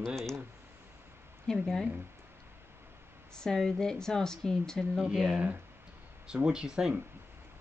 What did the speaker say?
There, yeah. Here we go. Yeah. So it's asking you to log in. So what do you think?